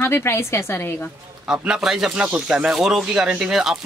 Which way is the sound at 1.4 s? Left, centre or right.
Centre.